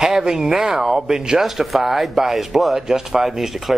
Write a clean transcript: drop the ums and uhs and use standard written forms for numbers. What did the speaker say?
Having now been justified by his blood, justified means declared.